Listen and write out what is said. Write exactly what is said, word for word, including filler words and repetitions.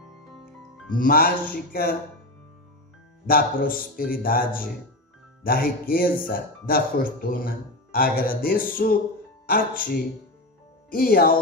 Mágica da prosperidade, da riqueza, da fortuna. Agradeço a ti e ao